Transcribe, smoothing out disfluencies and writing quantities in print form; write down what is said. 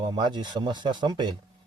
माझी समस्या संपेल.